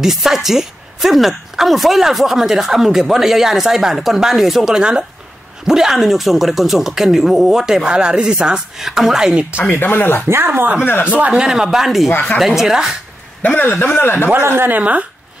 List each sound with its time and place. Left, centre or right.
0.0 s a woman's voice: centre
9.6 s speech: left
10.2 s a woman's voice: right
10.8 s speech: left
11.1 s speech: right
11.4 s a woman's voice: centre
13.4 s a man's voice: left
14.4 s a woman's voice: right